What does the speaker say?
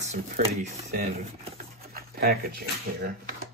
Some pretty thin packaging here.